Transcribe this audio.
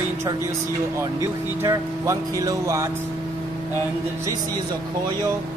Introduce you a new heater, 1 kilowatt, and this is a coil.